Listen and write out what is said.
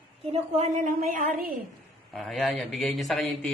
Kinukuha na ng may-ari eh. Ah, ayan, yan. Bigay niyo sa kanya yung